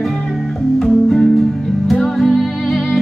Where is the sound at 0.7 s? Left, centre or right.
Centre.